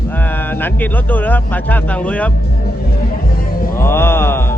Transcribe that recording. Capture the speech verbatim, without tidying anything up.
อ่าหนันกิจรถดูนะครับป่าชาติสั่งลุยครับ อ๋อ